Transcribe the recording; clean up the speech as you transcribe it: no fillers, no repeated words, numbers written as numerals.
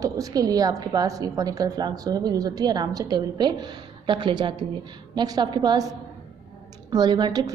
तो उसके लिए आपके पास ये कॉनिकल फ्लास्क जो है वो यूज़ होती है, आराम से टेबल पे रख ली जाती है। नेक्स्ट आपके पास वॉल्यूमेट्रिक।